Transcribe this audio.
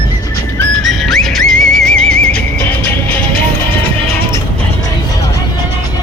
(no speech)